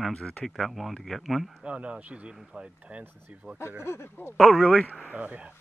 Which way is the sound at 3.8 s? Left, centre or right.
Left.